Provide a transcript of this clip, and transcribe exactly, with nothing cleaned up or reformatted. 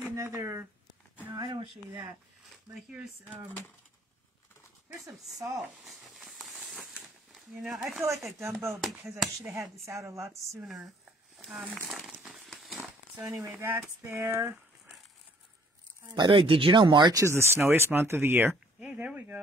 Another, no, I don't want to show you that. But here's, um, here's some salt. You know, I feel like a Dumbo because I should have had this out a lot sooner. Um, so anyway, that's there. By the way, did you know March is the snowiest month of the year? Hey, there we go.